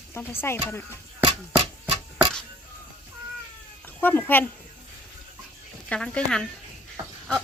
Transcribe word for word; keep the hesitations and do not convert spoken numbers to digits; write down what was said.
ต้องไปใส่พะนะ ควบหมกแควน กำลังเคยหัน เออ